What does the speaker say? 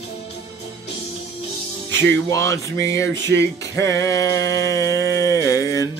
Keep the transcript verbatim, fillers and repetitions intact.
She wants me if she can.